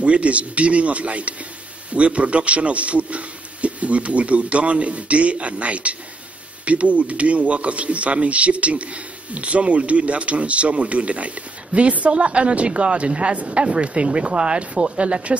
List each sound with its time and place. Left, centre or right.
0.0 s speech: right